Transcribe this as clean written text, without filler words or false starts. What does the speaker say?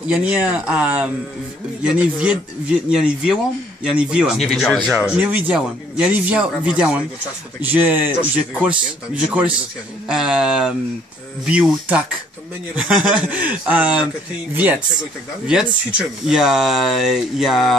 Ja nie wiedziałem. Nie wiedziałeś. Nie wiedziałem. Ja nie wiedziałem, że kurs był tak. Więc ja.